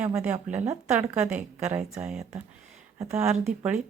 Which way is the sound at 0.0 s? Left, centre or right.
Centre.